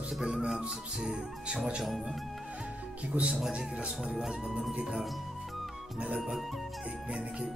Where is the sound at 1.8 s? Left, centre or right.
Centre.